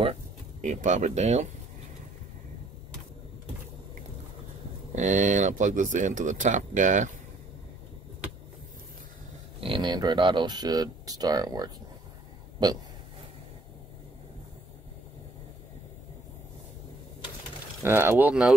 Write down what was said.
You pop it down. And I plug this into the top guy. And Android Auto should start working. Boom. I will note